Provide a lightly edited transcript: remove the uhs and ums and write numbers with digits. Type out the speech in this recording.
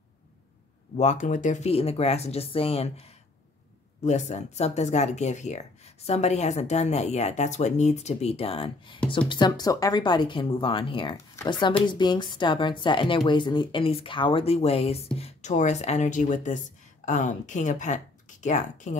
Walking with their feet in the grass and just saying, listen, something's got to give here. Somebody hasn't done that yet. That's what needs to be done. So everybody can move on here. But somebody's being stubborn, set in their ways, in these cowardly ways. Taurus energy with this King of